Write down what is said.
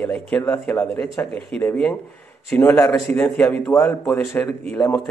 La izquierda, hacia la derecha, que gire bien. Si no es la residencia habitual, puede ser, y la hemos